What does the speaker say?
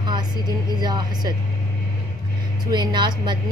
हासिदिन इज़ा हसद। सूरह नास।